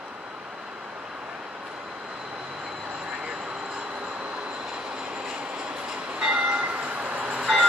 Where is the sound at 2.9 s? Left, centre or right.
Right.